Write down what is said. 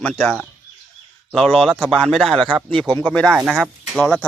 เรารอรัฐบาลไม่ได้หรอกครับ นี่ผมก็ไม่ได้นะครับ รอรัฐ